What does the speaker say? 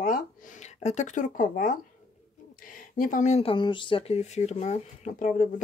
Tekturkowa. Nie pamiętam już z jakiej firmy, naprawdę, bo